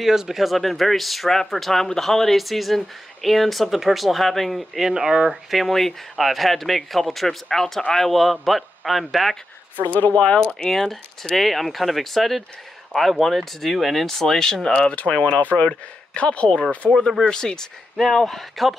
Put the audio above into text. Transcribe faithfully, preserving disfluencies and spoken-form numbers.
Videos because I've been very strapped for time with the holiday season and something personal happening in our family. I've had to make a couple trips out to Iowa, but I'm back for a little while, and today I'm kind of excited. I wanted to do an installation of a twenty-one Off-Road cup holder for the rear seats. Now, cup